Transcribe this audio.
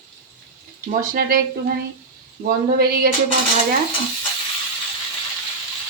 মশলাটা একটুখানি গন্ধ বেরিয়ে গেছে বা ভাজা।